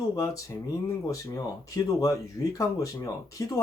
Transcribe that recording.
기도가 재미있는 것이며 기도가 유익한 것이며 기도.